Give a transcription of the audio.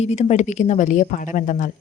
ജീവിതം പഠിപ്പിക്കുന്ന വലിയ പാഠമെന്തെന്നാൽ.